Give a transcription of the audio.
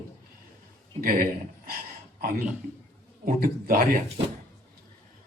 ಅನ್ನ ಊಟಕ್ಕೆ ದಾರಿ ಆಗ್ತದೆ.